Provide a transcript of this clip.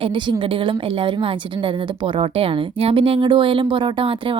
എന്റെ ശിങ്കടികളും എല്ലാവരും വാങ്ങിച്ചിട്ടുണ്ടായിരുന്നത് പൊറോട്ടയാണ്. ഞാൻ പിന്നെ എങ്ങോട്ട് പോയാലും പൊറോട്ട മാത്രമേ